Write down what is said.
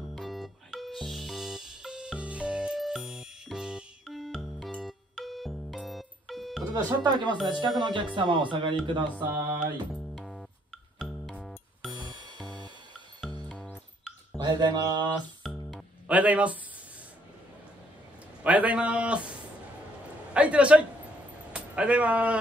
こちらシャッター開けますね。近くのお客様お下がりください。おはようございます。おはようございます。おはようございます。はい、いってらっしゃい。おはようございます。